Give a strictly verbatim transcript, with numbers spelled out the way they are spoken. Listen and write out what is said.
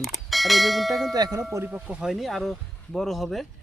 আর এই বেগুনটা কিন্তু এখনও পরিপক্ক হয়নি, আরও বড় হবে।